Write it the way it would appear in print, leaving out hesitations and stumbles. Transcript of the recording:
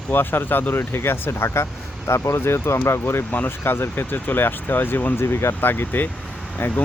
কুয়াশার চাদরে ঢেকে আছে ঢাকা। তারপরে যেহেতু আমরা গরিব মানুষ, কাজের ক্ষেত্রে চলে আসতে হয় জীবন জীবিকার তাগিদে।